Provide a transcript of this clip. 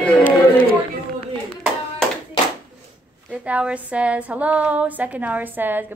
Fifth hour says hello. Second hour says